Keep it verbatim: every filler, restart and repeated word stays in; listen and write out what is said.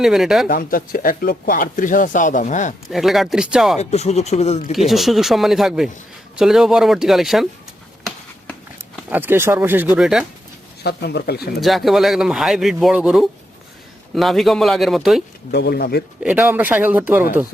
নেবেন এটার? দাম চাচ্ছে এক লক্ষ আটত্রিশ হাজার চাওয়া দাম, হ্যাঁ। এক লাখ আটত্রিশ চাওয়া। একটু সুযোগ সুবিধা দিতে হবে। কিছু সুযোগ সম্মানই থাকবে। চলে যাবো পরবর্তী কালেকশন। আজকে সর্বশেষ গরু এটা। সাত নম্বর কালেকশন। যাকে বলে একদম হাইব্রিড বড় গরু, নাভি কম্বল আগের মতোই। ডবল নাভির। এটাও আমরা সাইকেল ধরতে পারবো তো?